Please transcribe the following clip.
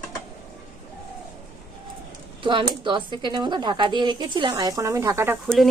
তো আমি 10 সেকেন্ডের মতো ঢাকা দিয়ে রেখেছিলাম, আর এখন আমি ঢাকাটা খুলে।